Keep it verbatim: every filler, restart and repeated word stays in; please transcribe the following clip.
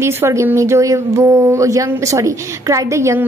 Please forgive me. जो ये वो young, sorry, cried the young.